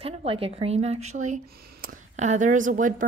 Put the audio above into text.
Kind of like a cream, actually. There is a wood